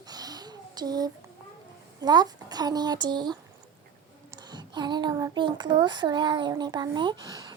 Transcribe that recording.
ဒီ left ခန်းနေဒီညနေတော့မပြင် close ဆိုတဲ့အားလေးကိုနှိပ်ပါမယ်။